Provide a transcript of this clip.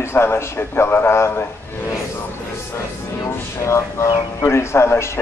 Za nasz cierpiał rany. Jezu Chryste, zmiłuj się nad nami. Który za nasze